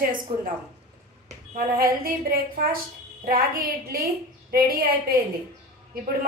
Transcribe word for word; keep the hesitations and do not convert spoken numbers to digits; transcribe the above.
చేసుకుందాం. మన healthy breakfast రాగి ఇడ్లీ రెడీ అయిపోయింది. ఇప్పుడు.